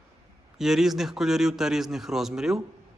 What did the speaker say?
Є різних кольорів та різних розмірів.